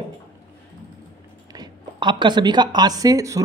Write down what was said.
आपका सभी का आज से शुरू।